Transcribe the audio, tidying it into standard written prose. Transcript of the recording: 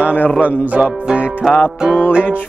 And he runs up the cattle each.